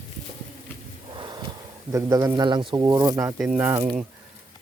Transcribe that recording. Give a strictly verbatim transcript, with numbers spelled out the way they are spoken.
Dagdagan na lang siguro natin ng.